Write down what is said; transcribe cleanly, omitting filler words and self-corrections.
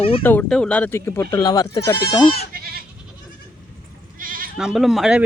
ஊட்ட விட்டு உள்ளார தூக்கி போட்டுடலாம். வரத்து கட்டிக்கும். நம்மளும் மழை.